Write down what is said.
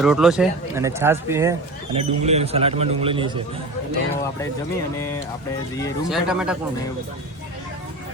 રોટલો છે અને છાશ પી છે અને ડુંગળી અને સલાડમાં ડુંગળી નહીં છે. તો આપણે જમી અને આપણે જઈએ રૂમ. ટમેટા કોણ?